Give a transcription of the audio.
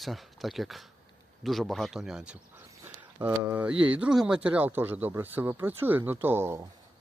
Так як дуже багато нюансів. Є і другий матеріал, теж добре себе працює, але то.